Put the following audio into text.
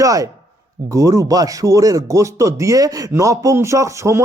গরু বা শুয়োরের গোস্ত দিয়ে নপুংসক।